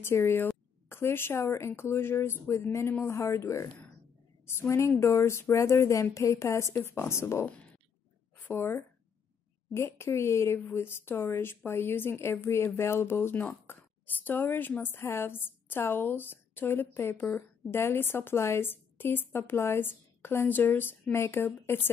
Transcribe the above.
Material. Clear shower enclosures with minimal hardware. Swinging doors rather than paypass if possible. 4. Get creative with storage by using every available nook. Storage must have towels, toilet paper, daily supplies, tea supplies, cleansers, makeup, etc.